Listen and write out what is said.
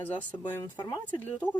Засоби інформації для того,